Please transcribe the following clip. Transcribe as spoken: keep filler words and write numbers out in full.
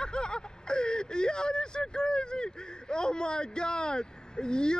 Yo, this shit crazy. Oh my God. Yo.